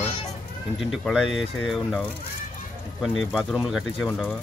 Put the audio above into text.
ఇంటింటి కొళాయి వేసే ఉండవు, కొన్ని బాత్రూములు కట్టించే ఉండవు.